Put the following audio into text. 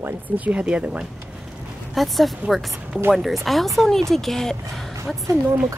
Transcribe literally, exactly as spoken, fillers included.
One, since you had the other one. That stuff works wonders. I also need to get, what's the normal